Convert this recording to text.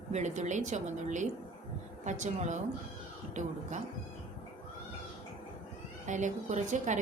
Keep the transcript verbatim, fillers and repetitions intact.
വെളുത്തുള്ളിയും ചുവന്നുള്ളിയും പച്ചമുളകും ഇട്ട് കൊടുക്കാം. അതിലേക്ക് കുറച്ച് കറി.